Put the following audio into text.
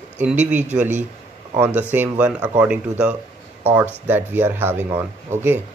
individually on the same one according to the odds that we are having on. Okay.